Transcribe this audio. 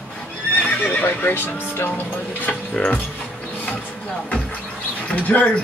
Feel the vibration of stone above you. Yeah. Hey, James.